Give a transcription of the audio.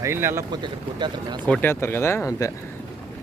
లైన్లో వెళ్ళకపోతే ఇక్కడ కొట్టేస్తారు. కొట్టేస్తారు కదా, అంతే.